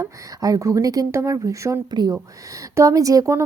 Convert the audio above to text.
আর ঘুগনি কিন্তু আমার ভীষণ প্রিয়। তো আমি যে কোনো